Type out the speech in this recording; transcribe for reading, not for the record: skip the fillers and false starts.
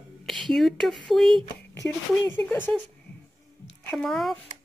Cutifully, I think that says. Hameroff.